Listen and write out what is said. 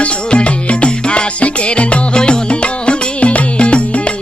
শহীদ আশিকের নয়ন মনি।